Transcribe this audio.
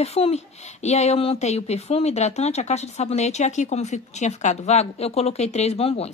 Perfume. E aí eu montei o perfume, hidratante, a caixa de sabonete e aqui, como tinha ficado vago, eu coloquei 3 bombons.